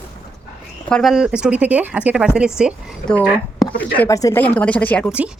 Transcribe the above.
ফরভাল story থেকে আজকে একটা পার্সেল এসেছে, তো সেই পার্সেলটাই আমি তোমাদের সাথে শেয়ার করছি।